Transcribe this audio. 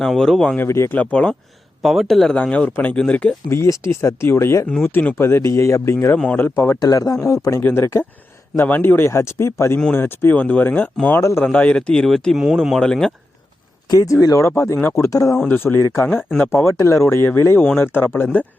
வரும். வாங்க வீடியோக்குள்ள போகலாம். பவர் டில்லர் தாங்க விற்பனைக்கு வந்திருக்கு. விஎஸ்டி சக்தியுடைய 130 DI அப்படிங்கிற model power tiller தாங்க விற்பனைக்கு வந்திருக்கு. இந்த வண்டியுடைய HP 13 HP வந்து வருங்க. மாடல் 2023 மாடலுங்க. கேஜிவிலோட பார்த்தீங்கன்னா கொடுத்துறதா வந்து சொல்லியிருக்காங்க. இந்த பவர் டில்லருடைய விலை ஓனர் தரப்புலேருந்து